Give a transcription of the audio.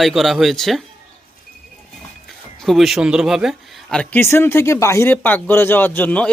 করা হয়েছে খুবই সুন্দরভাবে। আর কিচেন থেকে বাহিরে পাকঘরে যাওয়ার জন্য।